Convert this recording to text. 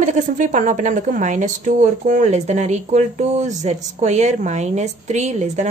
இதுக்கு சிம்பிளை பண்ணோம் அப்படின்னா நம்மளுக்கு -2 இருக்கும், less than or equal to z square minus 3 less than.